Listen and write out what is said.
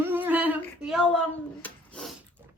귀여워.